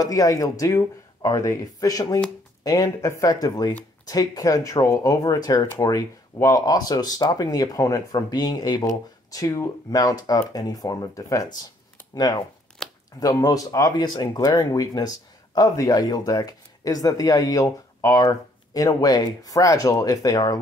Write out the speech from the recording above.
What the Aiel do are they efficiently and effectively take control over a territory while also stopping the opponent from being able to mount up any form of defense. Now, the most obvious and glaring weakness of the Aiel deck is that the Aiel are, in a way, fragile if they are